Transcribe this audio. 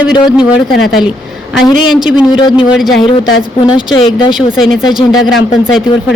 बिनविरोध निवड करण्यात आली. आहिरे यांची बिनविरोध निवड जाहीर होताच पुनश्च एकदा शिवसेनेचा झेंडा ग्रामपंचायतीवर.